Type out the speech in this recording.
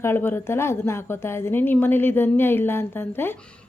ಕಾಳು ಬರುತ್ತಲ್ಲ, ಅದನ್ನು ಹಾಕೋತಾ ಇದ್ದೀನಿ. ನಿಮ್ಮ ಮನೇಲಿ ಧನ್ಯ ಇಲ್ಲ ಅಂತಂದರೆ.